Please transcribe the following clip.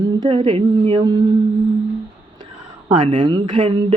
അനഘന്റെ.